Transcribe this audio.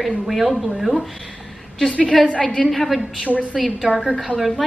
In whale blue, just because I didn't have a short sleeve darker color.